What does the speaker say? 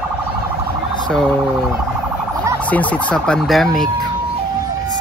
So since it's a pandemic,